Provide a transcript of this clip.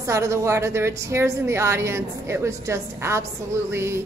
Out of the water. There were tears in the audience. It was just absolutely